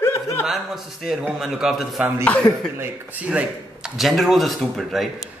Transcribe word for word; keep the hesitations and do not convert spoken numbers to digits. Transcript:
If the man wants to stay at home and look after the family, you have to like see like gender roles are stupid, right?